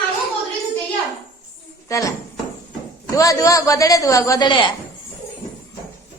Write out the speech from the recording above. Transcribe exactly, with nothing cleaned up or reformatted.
चला, धुवा धुवा, गोदड्या धुवा, गोदड्या.